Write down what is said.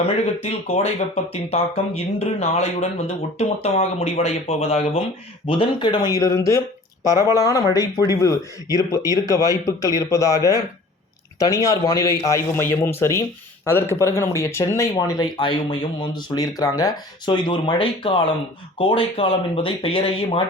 தமிழகத்தில் கோடை வெப்பத்தின் தாக்கம் இன்று நாளையுடன் ஒட்டுமொத்தமாக முடிவடைய போவதாகவும், புதன்கிழமையிலிருந்து பரவலான மழைப்பொழிவு இருக்க வாய்ப்புகள் இருப்பதாக தனியார் வானிலை ஆய்வு மையமும் சரி, அதற்கு பிறகு நம்முடைய சென்னை வானிலை ஆய்வு மையம் சொல்லியிருக்கிறாங்க. ஸோ இது ஒரு மழைக்காலம், கோடைக்காலம் என்பதை பெயரையே மாற்றி.